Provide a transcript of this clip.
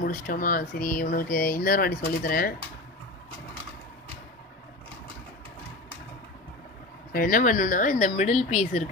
முடிச்சிட்டோமா? சரி, உங்களுக்கு இன்னொரு வாட்டி சொல்லித்தரேன். ஸோ என்ன பண்ணணும்னா, இந்த மிடில் பீஸ் இருக்கு.